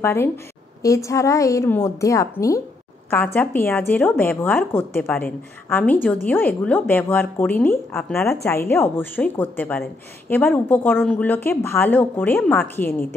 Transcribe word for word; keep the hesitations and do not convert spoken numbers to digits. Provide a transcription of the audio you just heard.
পারেন। এছাড়া এর মধ্যে আপনি কাঁচা পেঁয়াজেরও ব্যবহার করতে পারেন। আমি যদিও এগুলো ব্যবহার করিনি, আপনারা চাইলে অবশ্যই করতে পারেন। এবার উপকরণগুলোকে ভালো করে মাখিয়ে নিতে।